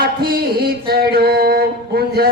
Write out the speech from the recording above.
હાથી ચડ્યો. ગુંજ.